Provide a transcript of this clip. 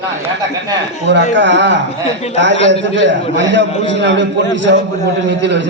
ஒரு அக்கா தாலி எடுத்துட்டு மஞ்சா பூசின்னு அப்படியே போட்டு சிவப்பு போட்டு நெத்தியில வச்சு.